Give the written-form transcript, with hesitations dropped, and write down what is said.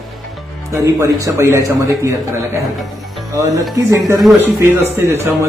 तर ही परीक्षा पहिल्या याच्यामध्ये क्लिअर करायला काही हरकत नाही. नक्कीच इंटरव्ह्यू अशी फेज असते ज्याच्यामध्ये.